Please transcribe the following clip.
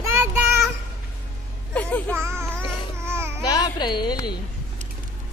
Dá pra ele.